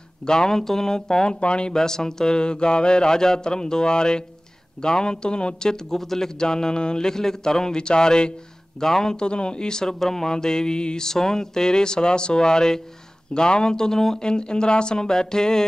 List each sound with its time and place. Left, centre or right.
0.3 s speech: centre
9.1 s speech: left